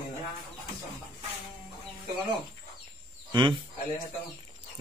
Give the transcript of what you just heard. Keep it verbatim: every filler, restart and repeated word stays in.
Hmm? Kalian.